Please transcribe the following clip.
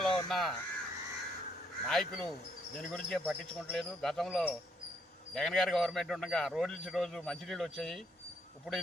ఉన్న నాయకులు దీని గురించి పట్టించుకుంటలేదు. గతంలో జగన్ గారి గవర్నమెంట్ ఉండగా రోజు నుంచి రోజు మంచినీళ్ళు వచ్చాయి. ఇప్పుడు.